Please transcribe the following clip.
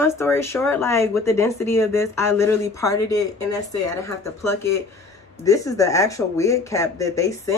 Long story short, like with the density of this, I literally parted it and that's it. I didn't have to pluck it. This is the actual wig cap that they sent.